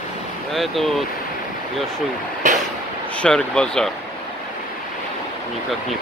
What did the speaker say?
А это вот я шел Шарк Базар. Никак не